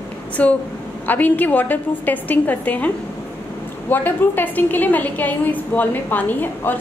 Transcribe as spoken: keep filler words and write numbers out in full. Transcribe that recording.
सो, अभी इनकी waterproof testing करते हैं। वाटरप्रूफ टेस्टिंग के लिए मैं लेके आई हूँ इस बॉल में पानी है और।